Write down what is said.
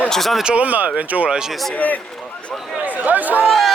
죄송한데 조금만 왼쪽으로 와주시겠어요?